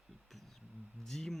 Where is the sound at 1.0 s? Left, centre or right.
Centre.